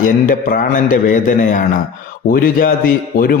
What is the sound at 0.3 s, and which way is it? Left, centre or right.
Mantra, left.